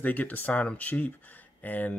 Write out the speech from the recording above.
They get to sign him cheap, and